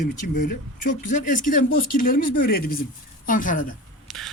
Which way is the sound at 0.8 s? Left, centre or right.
Left.